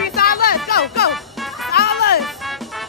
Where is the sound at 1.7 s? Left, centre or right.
Left.